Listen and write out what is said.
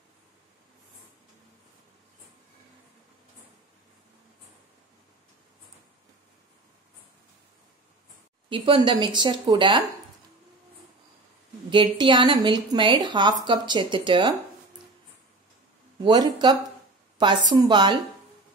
இப்போ இந்த மிக்சர் கூட கெட்டியான milk mat half cup சேர்த்துட்டு 1 கப் பசும்பால்.